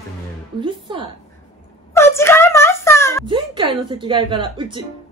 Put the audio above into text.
うるさい。間違えました。前回の席替えからうち。